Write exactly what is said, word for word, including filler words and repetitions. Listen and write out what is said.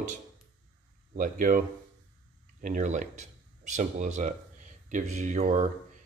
Let go, and you're linked. Simple as that. Gives you your